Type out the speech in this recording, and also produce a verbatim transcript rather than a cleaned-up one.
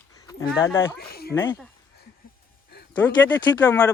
અને દાદા નહીં, તું કહેતી ઠીક કે મારે.